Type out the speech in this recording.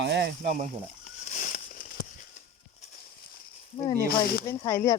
เอ้ยลองเบิ่งพุ่นน่ะ มื้อนี้ข่อยสิเป็นไข้เลือด